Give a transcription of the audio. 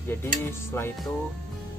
Jadi setelah itu.